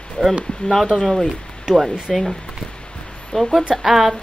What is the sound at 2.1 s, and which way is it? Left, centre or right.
Speech, centre.